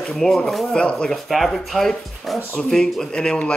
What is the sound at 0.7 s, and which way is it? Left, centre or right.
Speech, centre.